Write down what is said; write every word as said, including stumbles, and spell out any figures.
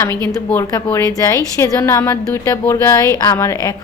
আমি কিন্তু বোরখা পরে যাই, সেজন্য আমার দুইটা বোরখাই আমার।